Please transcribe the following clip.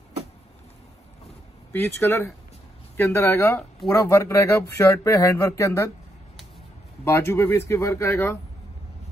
Peach colour के अंदर आएगा, पूरा वर्क रहेगा शर्ट पे, हैंड वर्क के अंदर, बाजू पे भी इसके वर्क आएगा।